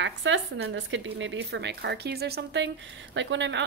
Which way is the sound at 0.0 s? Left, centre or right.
Right.